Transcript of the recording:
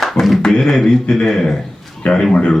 ಒಂದು ಬೇರೆ ರೀತಿಲೇ ಕ್ಯಾರಿ ಮಾಡಿರೋ.